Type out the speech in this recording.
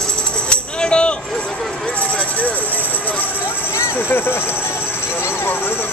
Leonardo! They're going crazy back here. A little more rhythm.